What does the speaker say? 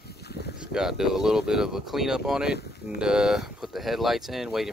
Just gotta do a little bit of a cleanup on it and put the headlights in, waiting